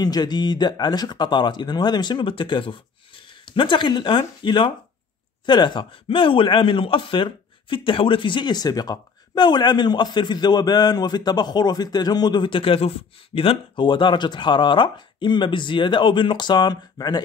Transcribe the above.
جديد على شكل قطرات. إذن وهذا يسمى بالتكاثف. ننتقل الآن إلى 3. ما هو العامل المؤثر في التحولات الفيزيائية السابقة؟ ما هو العامل المؤثر في الذوبان وفي التبخر وفي التجمد وفي التكاثف؟ إذن هو درجة الحرارة، إما بالزيادة أو بالنقصان. معنى.